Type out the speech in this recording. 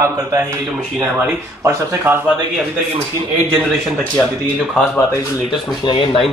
काम करता है ये जो मशीन है हमारी। और सबसे खास बात है कि अभी तक ये मशीन 8 जनरेशन तक की आती थी। ये जो खास बात है, ये जो लेटेस्ट मशीन है ये 9